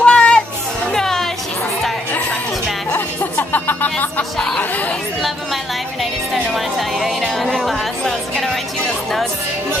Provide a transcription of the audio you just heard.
What? No, she's a star. Yes, Michelle, you're always the love of my life, and I just don't want to tell you, you know, in the class. I was going to write you those notes.